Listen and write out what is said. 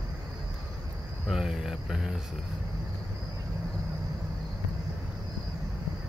Right, apprehensive.